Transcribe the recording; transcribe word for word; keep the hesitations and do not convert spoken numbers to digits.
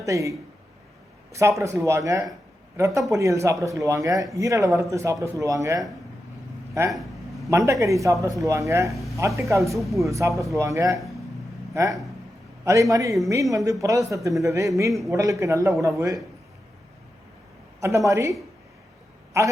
சாப்பிட சொல்லுவாங்க, ரத்த பொரியல் சாப்பிட சொல்லுவாங்க, ஈரலை வறுத்து சாப்பிட சொல்லுவாங்க, மண்டைக்கறி சாப்பிட சொல்லுவாங்க, ஆட்டுக்கால் சூப்பு சாப்பிட சொல்லுவாங்க. அதே மாதிரி மீன் வந்து புரத சத்து மிகுந்தது, மீன் உடலுக்கு நல்ல உணவு. அந்த மாதிரி. ஆக.